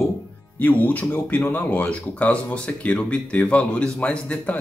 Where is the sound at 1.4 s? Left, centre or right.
Left.